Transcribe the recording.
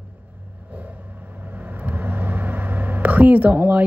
Please don't allow